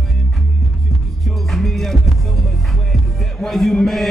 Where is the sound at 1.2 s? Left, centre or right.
Centre.